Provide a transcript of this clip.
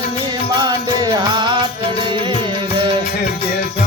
માંડે હાટડી રે.